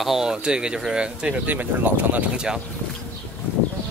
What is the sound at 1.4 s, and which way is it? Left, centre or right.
Speech, right.